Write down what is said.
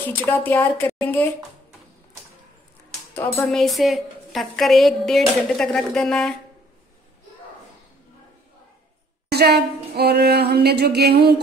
खिचड़ा तैयार करेंगे। तो अब हमें इसे ढककर 1-1.5 घंटे तक रख देना है। और हमने जो गेहूं।